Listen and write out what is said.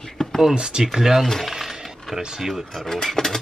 Он стеклянный, красивый, хороший, да?